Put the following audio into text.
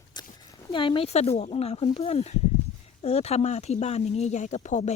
ยายไม่สะดวกนะเพื่อนๆ เออถ้ามาที่บ้านอย่างนี้ยายก็พอแบ่ง